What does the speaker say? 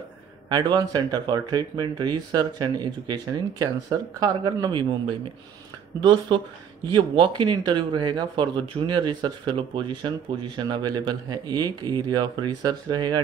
Advance Centre for Treatment, Research and Education in Cancer, Kharghar, Navi Mumbai में। दोस्तों, ये walk in interview रहेगा for the junior research fellow position। Position available है एक, area of research रहेगा।